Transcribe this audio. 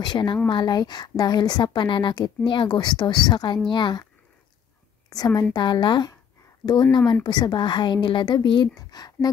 Siya ng malay dahil sa pananakit ni Agustos sa kanya. Samantala, doon naman po sa bahay nila David,